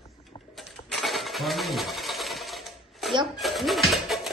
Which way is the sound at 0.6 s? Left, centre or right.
Centre.